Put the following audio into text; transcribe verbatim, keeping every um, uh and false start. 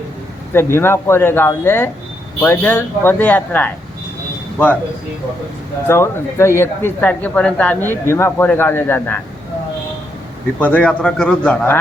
तर भीमा कोरेगावले पैदल पदयात्रा आहे. बर. चौ तर एकतीस तारखेपर्यंत आम्ही भीमा कोरेगावला जाणार. ही पदयात्रा करत जाणार.